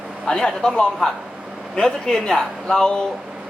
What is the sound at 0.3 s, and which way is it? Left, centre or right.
Speech, centre.